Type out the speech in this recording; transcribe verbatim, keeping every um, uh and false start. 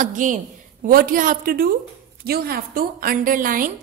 Again, what you have to do? You have to underline.